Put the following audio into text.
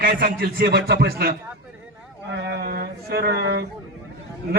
काय सांगशील शेवटचा प्रश्न? सर.